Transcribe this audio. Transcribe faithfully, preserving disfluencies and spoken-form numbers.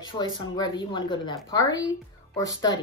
Choice on whether you want to go to that party or study.